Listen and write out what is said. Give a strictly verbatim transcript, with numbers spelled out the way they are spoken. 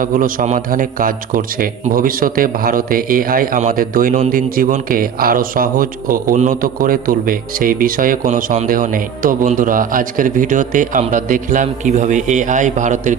গুলো সমাধানে কাজ করছে। ভবিষ্যতে ভারতে এআই আমাদের দৈনন্দিন জীবনকে আরও সহজ ও উন্নত করে তুলবে, সেই বিষয়ে কোনো সন্দেহ নেই। তো বন্ধুরা, আজকের ভিডিওতে আমরা দেখলাম কিভাবে এআই ভারতের।